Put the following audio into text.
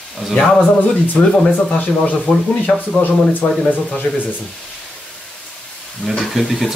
Also ja, aber sag mal so, die 12er Messertasche war schon voll und ich habe sogar schon mal eine zweite Messertasche besessen. Ja, die könnte ich jetzt